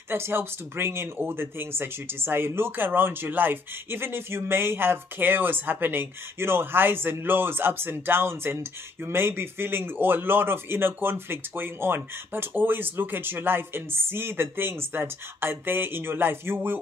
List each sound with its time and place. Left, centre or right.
0.1 s speech: right